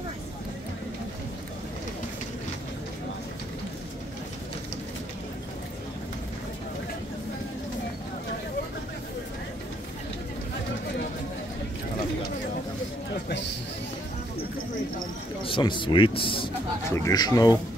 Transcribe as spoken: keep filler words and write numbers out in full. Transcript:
Some sweets, traditional.